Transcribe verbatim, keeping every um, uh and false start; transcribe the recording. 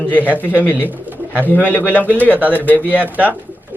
যে happy family, happy family কইলাম কি লিগে, তাদের বেবি একটা।